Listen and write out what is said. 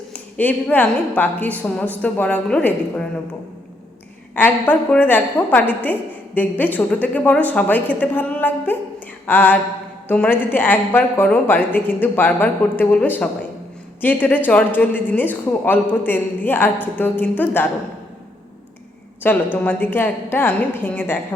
এইভাবে আমি বাকি সমস্ত বড়াগুলো রেডি করে নেব। একবার করে দেখো বাড়িতে, দেখবে ছোটো থেকে বড় সবাই খেতে ভালো লাগবে। আর তোমরা যদি একবার করো বাড়িতে কিন্তু বারবার করতে বলবে সবাই। যেহেতু এটা চটজলদি জিনিস, খুব অল্প তেল দিয়ে আর খেতেও কিন্তু দারুণ। চলো তোমাদেরকে একটা আমি ভেঙে দেখাবো।